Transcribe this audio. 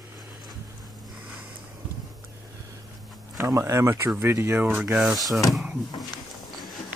I'm an amateur videoer, guys, so.